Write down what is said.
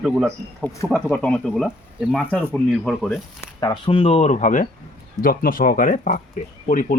টমেটোগুলা, থোকা থোকা টমেটোগুলা এই মাচার উপর নির্ভর করে তারা সুন্দরভাবে যত্ন সহকারে পাকবে পরিপূর্ণ।